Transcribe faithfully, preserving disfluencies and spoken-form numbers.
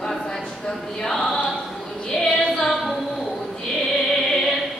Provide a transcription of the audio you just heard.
Казачка клятву не забудет.